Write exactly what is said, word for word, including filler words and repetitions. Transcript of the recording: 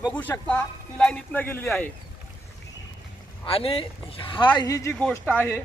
बघू शकता, ती लाईन इथनं गेलेली आहे. आणि हा ही जी गोष्ट आहे.